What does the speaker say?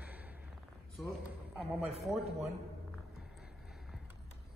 So I'm on my fourth one.